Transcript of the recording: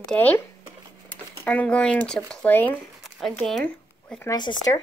Today, I'm going to play a game with my sister.